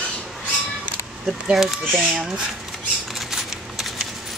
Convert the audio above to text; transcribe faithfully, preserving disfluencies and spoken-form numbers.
The, there's the bands.